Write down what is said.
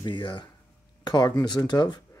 Be cognizant of.